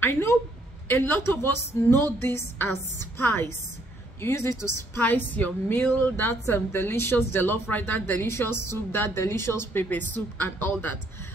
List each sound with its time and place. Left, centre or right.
0.0 s speech: left
5.0 s a woman's voice: left
9.8 s a woman's voice: left